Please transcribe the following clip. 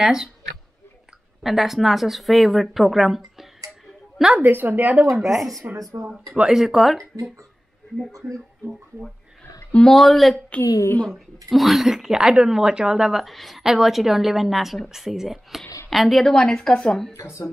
Yes. And that's NASA's favorite program. Not this one, the other one, right? This one as well. What is it called? Molki. Molki. Molki. I don't watch all that, but I watch it only when NASA sees it. And the other one is Kasam. Kasam.